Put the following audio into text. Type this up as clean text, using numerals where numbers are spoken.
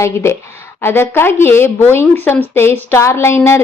ಆಗಿದೆ. ಅದಕ್ಕಾಗಿಯೇ ಬೋಯಿಂಗ್ ಸಂಸ್ಥೆ ಸ್ಟಾರ್ಲೈನರ್.